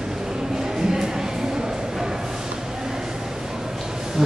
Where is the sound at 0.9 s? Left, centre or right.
Centre.